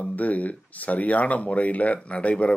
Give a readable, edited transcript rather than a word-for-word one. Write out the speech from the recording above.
சரியான முறையில் நடைபெற.